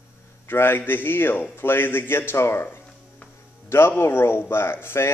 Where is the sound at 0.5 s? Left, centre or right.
Left.